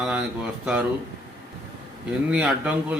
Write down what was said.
వస్తారు. ఎన్ని అడ్డంకులు.